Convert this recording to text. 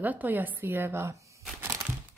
Latoya Silva.